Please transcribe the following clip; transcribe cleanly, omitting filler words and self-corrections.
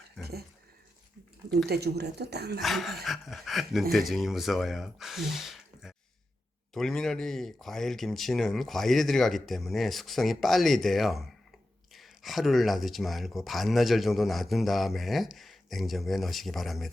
이렇게 눈대중으로 해도 딱 맞는 거예요. 눈대중이 무서워요. 돌미나리 과일 김치는 과일이 들어가기 때문에 숙성이 빨리 돼요. 하루를 놔두지 말고 반나절 정도 놔둔 다음에 냉장고에 넣으시기 바랍니다.